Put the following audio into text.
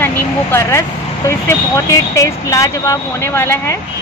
नींबू का रस, तो इससे बहुत ही टेस्ट लाजवाब होने वाला है।